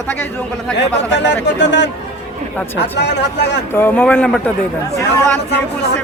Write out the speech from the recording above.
থাকে, জঙ্গলে থাকে, বাসা থাকে। আচ্ছা আচ্ছা, তো মোবাইল নাম্বারটা দিয়ে দেন। 01 3।